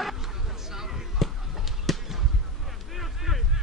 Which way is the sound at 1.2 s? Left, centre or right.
Centre.